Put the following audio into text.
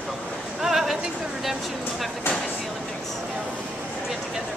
I think the redemption will have to come in the Olympics. You know, we have to get there.